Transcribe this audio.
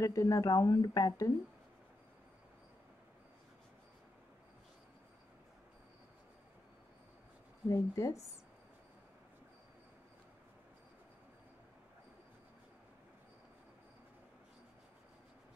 It in a round pattern like this.